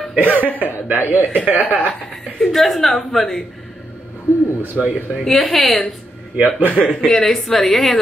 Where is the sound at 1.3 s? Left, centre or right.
Right.